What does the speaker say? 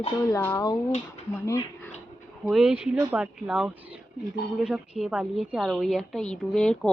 তো লাউ মানে হয়েছিল, বাট লাউ ইঁদুরগুলো সব খেয়ে পালিয়েছে। আর ওই একটা ইঁদুরের।